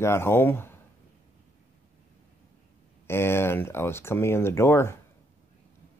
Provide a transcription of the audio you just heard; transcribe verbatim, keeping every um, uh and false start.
Got home and I was coming in the door.